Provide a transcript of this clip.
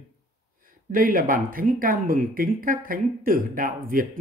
Đây là bản thánh ca mừng kính các thánh tử đạo Việt.